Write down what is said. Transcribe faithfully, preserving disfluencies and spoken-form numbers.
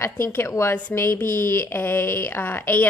I think it was maybe a uh, A.